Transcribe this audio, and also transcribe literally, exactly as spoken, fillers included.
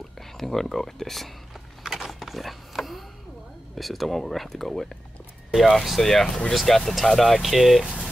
I think we're gonna go with this. Yeah, this is the one we're gonna have to go with. Yeah, so yeah, we just got the tie-dye kit.